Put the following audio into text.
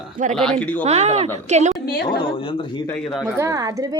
ಹೊರಗಡೆ. ಕಿಟಕಿ open ಐತಲ್ಲ ಅಂತ. ಕೆಲವು ಹೌದು, ಅಂದ್ರೆ ಹೀಟ್ ಆಗಿದೆ. ಮಗ ಆದ್ರೆ.